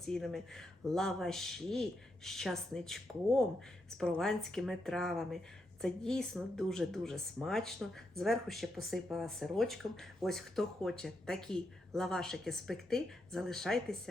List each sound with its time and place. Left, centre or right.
0.0 s speech: centre